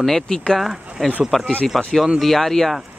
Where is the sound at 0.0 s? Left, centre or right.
Centre.